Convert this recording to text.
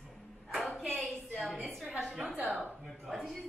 Okay, so Mr. Hashimoto, what did you